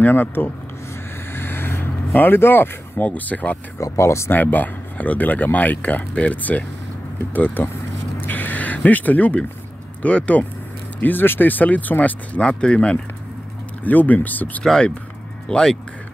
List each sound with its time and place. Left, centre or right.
0.0 s speech: left
1.3 s vehicle: left
3.0 s speech: left
3.8 s speech: left
4.3 s speech: left
8.3 s a sound: left
10.0 s speech: left
11.0 s speech: left
14.6 s speech: centre